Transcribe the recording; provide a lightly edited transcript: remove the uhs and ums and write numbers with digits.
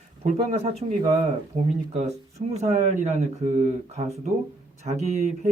볼빨간 사춘기가 봄이니까 20살이라는 그 가수도 자기